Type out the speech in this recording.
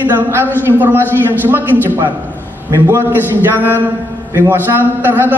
Dan arus informasi yang semakin cepat membuat kesenjangan penguasaan terhadap.